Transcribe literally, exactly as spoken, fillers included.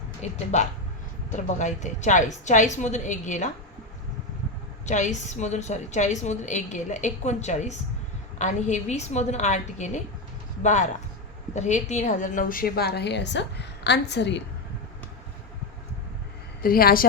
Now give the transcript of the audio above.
इथे बार. तर बघा, इथे चाळीस, चाळीसमधून एक गेला, चाळीसमधून, सॉरी, चाळीसमधून एक गेला एकोणचाळीस आणि हे वीसमधून आठ गेले बारा. तर हे तीन हजार नऊशे बारा हे असं आन्सर येईल. तर हे अशा.